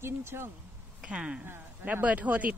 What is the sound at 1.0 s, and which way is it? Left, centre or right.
Speech, centre.